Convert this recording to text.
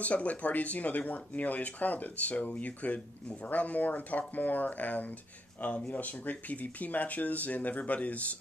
Satellite parties, you know, they weren't nearly as crowded, so you could move around more and talk more, and, you know, some great PvP matches in everybody's